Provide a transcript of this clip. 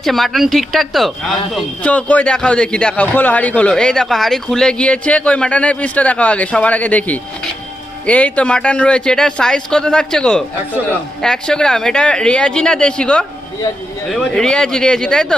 Mutton ঠিকঠাক তো? কই দেখাও দেখি, দেখাও, খোলো হাঁড়ি খোলো। এই দেখো হাঁড়ি খুলে গিয়েছে। কই মাটনের পিসটা দেখাও আগে, সবার আগে দেখি। এই তো মাটন রয়েছে। এটার সাইজ কত থাকছে গো? 100 গ্রাম। 100 গ্রাম। এটা রিয়াজি না দেশি গো? রিয়াজি, রিয়াজি তাই তো?